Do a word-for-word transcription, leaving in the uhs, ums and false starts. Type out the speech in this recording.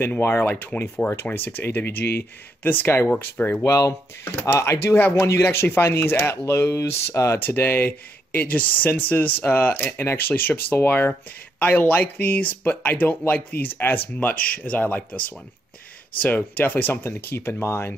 Thin wire like twenty-four or twenty-six A W G. This guy works very well. Uh, I do have one. You can actually find these at Lowe's uh, today. It just senses uh, and actually strips the wire. I like these, but I don't like these as much as I like this one. So definitely something to keep in mind.